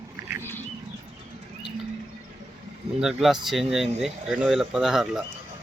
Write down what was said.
ముందర glass change అయింది 2016లో.